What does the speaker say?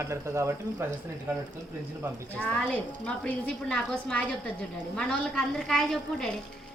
మాట్లాడతావు కాబట్టి మేము ప్రశస్తిని ఇంటికాడ పెట్టుకుని ప్రిన్స్ని పంపించేస్తాం. రాలేదు మా ప్రిన్స్ ఇప్పుడు నా కోసం హాయ్ చెప్తుంది చూడండి. మన వాళ్ళకి అందరికి హాయ్ చెప్పు డాడీ.